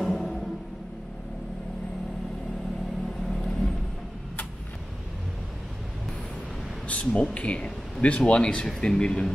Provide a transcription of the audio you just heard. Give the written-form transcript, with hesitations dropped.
Smoking. This one is 15 million.